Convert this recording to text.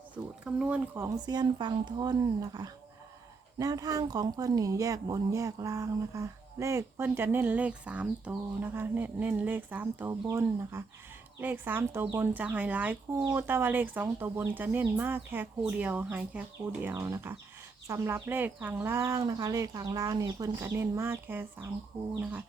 สูตรคำนวณของเซียนฟังทนนะคะ แนวทางของเพิ่นนี่แยกบนแยกล่างนะคะ เลขเพิ่นจะเน้นเลข3ตัวนะคะ เน้นเลข3ตัวบนนะคะ เลข3ตัวบนจะให้หลายคู่ แต่ว่าเลข2ตัวบนจะเน้นมากแค่คู่เดียวให้แค่คู่เดียวนะคะสำหรับเลขข้างล่างนะคะ เลขข้างล่างนี่เพิ่นก็เน้นมากแค่3คู่นะคะ